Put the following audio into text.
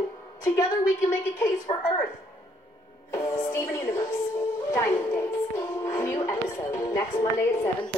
Together we can make a case for Earth. Steven Universe, Diamond Days. New episode next Monday at 7.